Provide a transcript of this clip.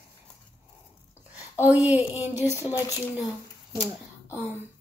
Oh yeah, and just to let you know, What?